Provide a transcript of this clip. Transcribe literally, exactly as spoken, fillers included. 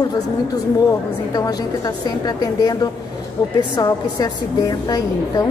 Muitos morros, então a gente está sempre atendendo o pessoal que se acidenta aí. Então,